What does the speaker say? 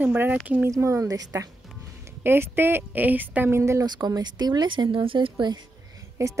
Sembrar aquí mismo donde está. Este es también de los comestibles, entonces pues esta.